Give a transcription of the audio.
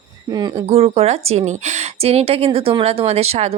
গুঁড়ো করা চিনি। চিনিটা কিন্তু তোমরা তোমাদের স্বাদ।